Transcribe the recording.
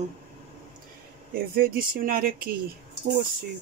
Eu vou adicionar aqui o açúcar.